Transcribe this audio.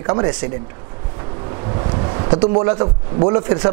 Become resident. तो तुम बोला तो बोलो फिर सर।